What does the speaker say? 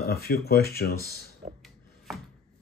A few questions.